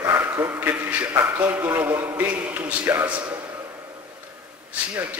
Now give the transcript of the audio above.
Marco che dice: accolgono con entusiasmo sia chi